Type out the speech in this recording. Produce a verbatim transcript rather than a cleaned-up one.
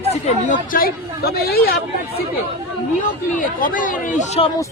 সিটে নিয়োগ চাই। তবে এই আপগ্রেড সিটে নিয়োগ নিয়ে কবে এই সমস্ত।